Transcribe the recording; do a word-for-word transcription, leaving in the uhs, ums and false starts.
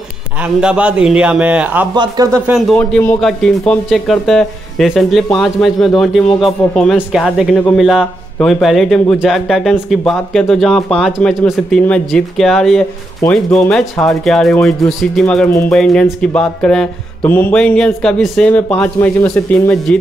Ahmedabad India में। अब बात करते हैं फ्रेंड दोनों टीमों का team form check करते हैं। रिसेंटली पांच मैच में दोनों टीमों का परफॉर्मेंस क्या देखने को मिला। तो वहीं पहली टीम गुजरात टाइटंस की बात करें तो जहां पांच मैच में से तीन मैच जीत के आ रही है, वहीं दो मैच हार के आ रही है। वहीं दूसरी टीम अगर मुंबई इंडियंस की बात करें तो मुंबई इंडियंस का भी सेम है, पाँच मैच में से तीन मैच जीत।